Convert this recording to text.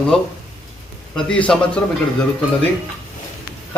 ప్రతి సంవత్సరం ఇక్కడ జరుగుతున్నది.